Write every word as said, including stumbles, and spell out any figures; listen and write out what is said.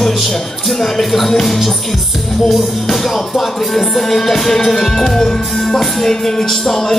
Выше в динамиках лирический сумбур. Ругал Патрика за недоеденных кур. Последний мечтал о